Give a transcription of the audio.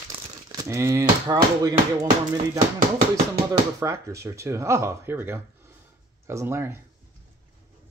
And probably going to get one more mini diamond. Hopefully some other refractors here too. Oh, here we go. Cousin Larry.